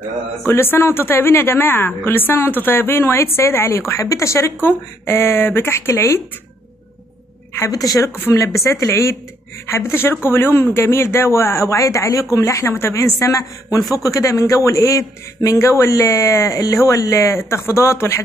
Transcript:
كل سنة وأنتم طيبين يا جماعة، كل سنة وأنتم طيبين وعيد سعيد عليكم. حبيت أشارككم بكحك العيد، حبيت أشارككم في ملبسات العيد، حبيت أشارككم باليوم الجميل ده وأعيد عليكم لأحلى متابعين سما، ونفكوا كده من جو الايه، من جو اللي هو التخفيضات والحاجات.